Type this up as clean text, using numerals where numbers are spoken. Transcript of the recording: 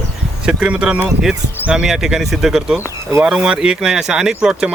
शेतकरी मित्रांनो, हेच आम्ही या ठिकाणी सिद्ध करतो. वारंवार एक नाही, अशा अनेक प्लॉटच्या.